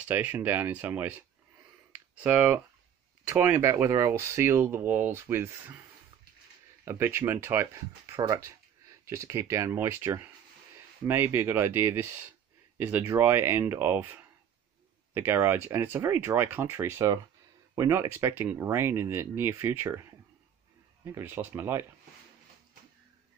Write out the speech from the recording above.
Station down in some ways. So, toying about whether I will seal the walls with a bitumen type product just to keep down moisture may be a good idea. This is the dry end of the garage, and it's a very dry country, so we're not expecting rain in the near future. I think I've just lost my light.